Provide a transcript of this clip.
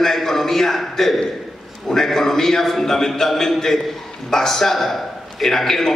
Una economía débil, una economía fundamentalmente basada en aquel momento.